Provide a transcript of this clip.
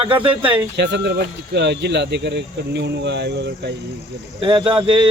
करता येत नाही. ह्या संदर्भात जिल्हाधिकाऱ्याकडे, निवडणूक आयोगाकडे काही गेले का? नाही, आता ते.